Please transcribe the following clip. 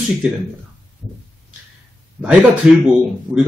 수 있게 됩니다. 나이가 들고 우리가